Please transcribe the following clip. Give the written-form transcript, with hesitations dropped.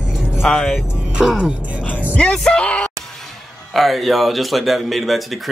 All right. Yes, sir. All right, y'all. Just like that, we made it back to the crib.